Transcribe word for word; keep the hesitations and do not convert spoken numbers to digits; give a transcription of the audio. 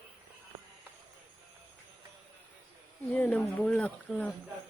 Yan ang bulaklak.